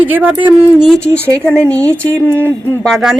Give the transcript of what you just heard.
যেভাবে নিয়েছি সেইখানে নিয়েছি বাগানে।